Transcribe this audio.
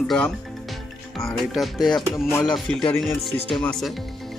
Drum. আর এটাতে আপনার ময়লা ফিল্টারিংয়ের সিস্টেম আছে।